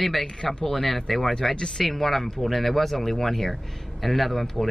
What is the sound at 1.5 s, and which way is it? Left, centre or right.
Speech, centre.